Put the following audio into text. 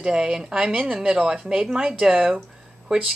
Today, and I'm in the middle. I've made my dough, which